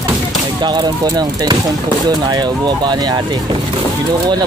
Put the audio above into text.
Nagkakaroon po ng tension po doon, ayaw bumaba ni ate. Kinukuha na.